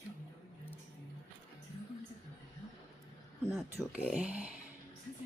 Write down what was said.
하나, 두 개.